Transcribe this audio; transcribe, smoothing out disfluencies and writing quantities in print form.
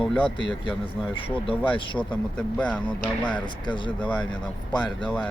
Розмовляти, як я не знаю що, давай, що там у тебе, ну давай, розкажи, давай мені там впарь, давай.